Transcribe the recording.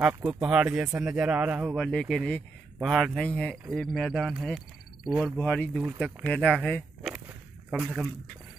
आपको पहाड़ जैसा नज़र आ रहा होगा, लेकिन ये पहाड़ नहीं है, ये मैदान है और भारी दूर तक फैला है। कम से कम।